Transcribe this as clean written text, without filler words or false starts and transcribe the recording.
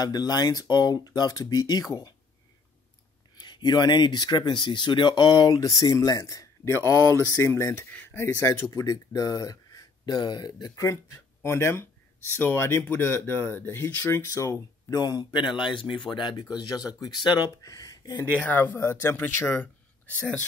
The lines all have to be equal. You don't want any discrepancy. So they're all the same length. They're all the same length. I decided to put the crimp on them. So I didn't put the heat shrink, so don't penalize me for that because it's just a quick setup. And they have a temperature sensor.